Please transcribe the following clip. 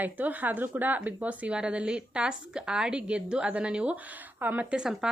ಆಯಿತು. ಆದರೂ ಕೂಡ ಬಿಗ್ ಬಾಸ್ ಈ ವಾರದಲ್ಲಿ ಟಾಸ್ಕ್ ಆಡಿ ಗೆದ್ದು ಅದನ್ನು ನೀವು ಮತ್ತೆ.